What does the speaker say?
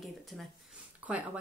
Gave it to me quite a while.